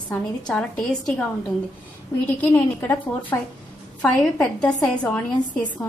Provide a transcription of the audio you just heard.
ఇది చాలా టేస్టీగా ఉంటుంది. వీటికి నేను ఇక్కడ 4-5 పెద్ద సైజ్ ఆనియన్స్ తీసుకున్నాను.